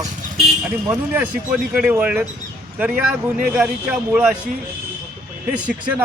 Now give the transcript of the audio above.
आणि म्हणून या शिकवणीकडे वळलेत. तर या गुन्हेगारीच्या मुळाशी हे शिक्षण.